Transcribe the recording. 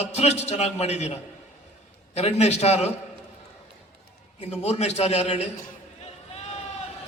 10ರಷ್ಟು ಚೆನ್ನಾಗಿ ಮಾಡಿದ್ದೀರಾ. ಎರಡನೇ ಸ್ಟಾರು. ಇನ್ನು ಮೂರನೇ ಸ್ಟಾರ್ ಯಾರು ಹೇಳಿ?